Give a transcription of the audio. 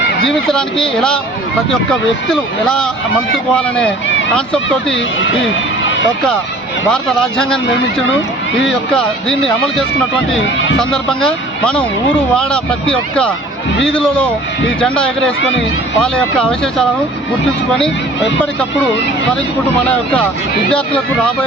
జీవించడానికి ఎలా ప్రతి ఒక్క వ్యక్తులు ఎలా మలుచుకోవాలనే కాన్సెప్ట్ తోటి ఈ యొక్క భారత రాజ్యాంగాన్ని నిర్మించడు. ఈ యొక్క దీన్ని అమలు చేసుకున్నటువంటి సందర్భంగా మనం ఊరు వాడ ప్రతి ఒక్క వీధులలో ఈ జెండా ఎగరేసుకొని వాళ్ళ యొక్క అవశేషాలను గుర్తుంచుకొని ఎప్పటికప్పుడు స్మరించుకుంటూ మన యొక్క విద్యార్థులకు రాబోయే.